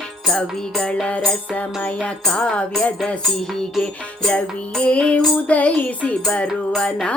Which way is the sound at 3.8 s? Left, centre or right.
Centre.